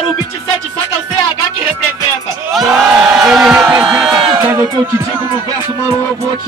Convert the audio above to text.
027, só que é o CH que representa. Não, ele representa, mas é o que eu te digo no verso, mano, eu vou te